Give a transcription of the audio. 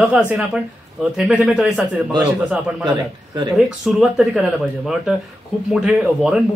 का असेना, पण थेंबे थेंबे तळे साचे, मगाशी जसं आपण म्हणालात, तर एक सुरुवात तरी करायला पाहिजे. मला वाटतं खूप मोठे वॉरन.